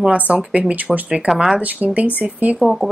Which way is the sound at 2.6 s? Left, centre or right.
Centre.